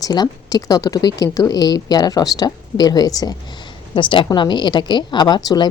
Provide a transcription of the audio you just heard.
ছিলাম ঠিক ততটুকুই কিন্তু এই পেয়ারার রসটা বের হয়েছে। জাস্ট এখন আমি এটাকে আবার চুলায়।